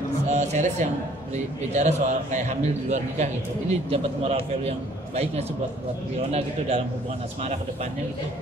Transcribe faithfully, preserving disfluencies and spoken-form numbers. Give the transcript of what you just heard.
Uh, series yang bicara soal kayak hamil di luar nikah gitu. Ini dapat moral value yang baik nggak sih buat buat Wilona gitu dalam hubungan asmara ke depannya gitu?